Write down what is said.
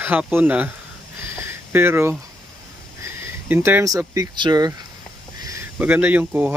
Hapon na. Pero in terms of picture, maganda yung kuha.